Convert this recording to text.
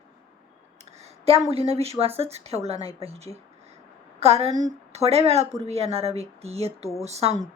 त्या मुलीनं विश्वासच ठेवला नाही पाहिजे. कारण थोड्या वेळापूर्वी येणारा व्यक्ती येतो, सांगतो.